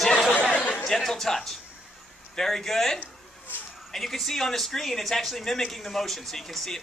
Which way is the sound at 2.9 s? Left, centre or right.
Left.